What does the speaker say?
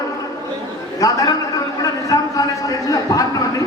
గదరన్నతో కూడా నిజాం కాలేజ్ స్టేజ్లో పాడినవాడిని.